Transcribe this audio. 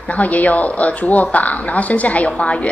然后也有主卧房，然后甚至还有花园。